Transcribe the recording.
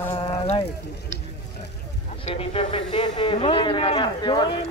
Se mi permettete, vedere le ragazze oggi.